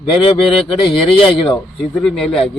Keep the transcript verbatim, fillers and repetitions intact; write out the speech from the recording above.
ಬೇರೆ ಬೇರೆ ಕಡೆ ಹೆರಿಗೆ ಆಗಿದಾವೆ, ಸಿದ್ರಿನಲ್ಲಿ ಆಗಿ.